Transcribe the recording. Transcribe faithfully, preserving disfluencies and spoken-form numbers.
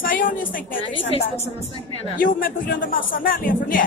Sverige har ni stängt ner till Nej, det är exempel. Facebook som har stängt ner det. Jo, men på grund av massanmälningar från er.